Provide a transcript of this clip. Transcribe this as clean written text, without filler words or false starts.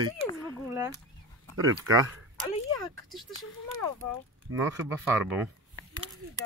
To jest w ogóle? Rybka. Ale jak? Przecież to się pomalował. No chyba farbą. No widać.